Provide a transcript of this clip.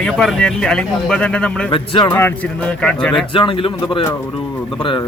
പറഞ്ഞില്ല, അല്ലെങ്കിൽ മുമ്പ് തന്നെ നമ്മൾ വെജാണ്. കാണിച്ചിരുന്നത്. വെജ് ആണെങ്കിലും എന്താ പറയാ, ഒരു എന്താ പറയാ.